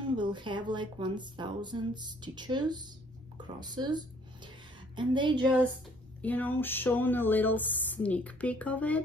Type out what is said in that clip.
Will have like 1,000 stitches, crosses, and they just, you know, shown a little sneak peek of it.